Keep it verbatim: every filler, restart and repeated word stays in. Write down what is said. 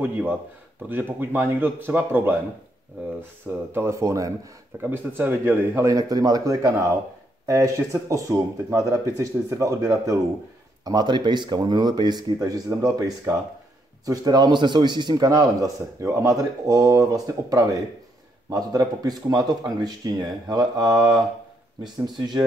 Podívat, protože pokud má někdo třeba problém s telefonem, tak abyste třeba viděli, hele, jinak tady má takový kanál E šest set osm, teď má teda pět set čtyřicet dva odběratelů a má tady pejska, on miluje pejsky, takže si tam dal pejska, což teda moc nesouvisí s tím kanálem zase, jo, a má tady o, vlastně opravy, má to teda popisku, má to v angličtině, hele, a myslím si, že